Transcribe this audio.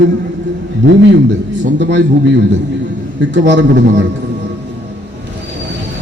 ഭൂമിയുണ്ട്, സ്വന്തമായി ഭൂമിയുണ്ട് മിക്കവാറും കുടുംബങ്ങൾക്ക്.